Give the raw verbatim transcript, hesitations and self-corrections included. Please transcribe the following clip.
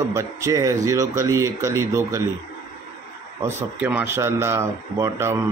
बच्चे हैं, ज़ीरो कली, एक कली, दो कली, और सबके माशाअल्लाह बॉटम।